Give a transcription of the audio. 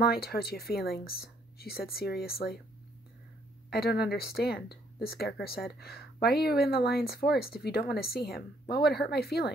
Might hurt your feelings, she said seriously. I don't understand, the Scarecrow said. Why are you in the Lion's Forest if you don't want to see him? What would hurt my feelings?